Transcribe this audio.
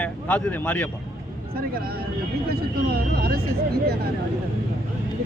ಕಾದಿದೆ ಮಾರಿಯಬ್ಬ. ಸರ್, ಈಗ ಡಿ.ಕೆ. ಶಿವಕುಮಾರ್ ಅವರು RSS ಗೀತೆಯನ್ನು ಹಾಡಿದ್ದಾರೆ.